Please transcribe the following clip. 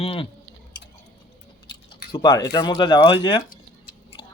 Super. এটার মধ্যে দেওয়া হয়েছে।